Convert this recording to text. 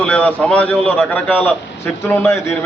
లేదా సమాజంలో రకరకాల శక్తులు ఉన్నాయి. దీని.